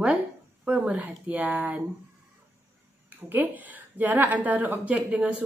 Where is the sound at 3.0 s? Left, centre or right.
Right.